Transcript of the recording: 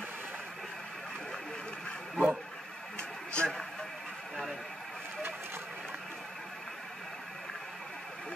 Này.